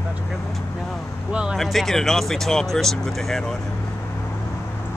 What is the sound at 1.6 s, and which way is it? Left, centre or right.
Speech, centre.